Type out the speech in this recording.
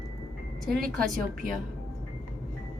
젤리 카시오피아.